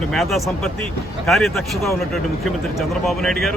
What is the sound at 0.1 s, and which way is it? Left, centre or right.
Speech, centre.